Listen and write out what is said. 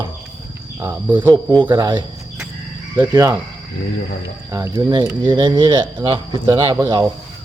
เบอร์โทรปู่ก็ได้ เลยพี่น้อง มีอยู่หั่นล่ะ อยู่ในนี้แหละเนาะ พิจารณาเบิ่งเอา